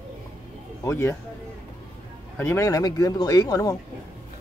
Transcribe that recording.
Ủa gì đó? Hình như mấy cái này mấy kia mấy con yến mà đúng không?